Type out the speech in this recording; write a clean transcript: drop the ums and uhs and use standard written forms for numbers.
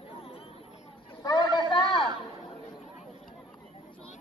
षोडश।